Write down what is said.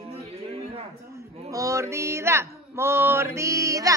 Mordida, mordida.